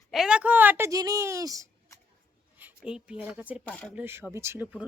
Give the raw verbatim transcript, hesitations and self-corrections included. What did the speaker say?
এই দেখো একটা জিনিস, এই পেয়ারা গাছের পাতাগুলো সবই ছিল পুরো।